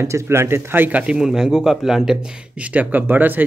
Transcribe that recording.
Plant है, Thai काटीमुन mango का plant है, इस टाइप का बड़ा साइज।